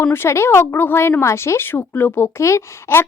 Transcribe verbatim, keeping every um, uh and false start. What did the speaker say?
অনুসারে অগ্রহায়ণ মাসে শুক্লপক্ষের এক।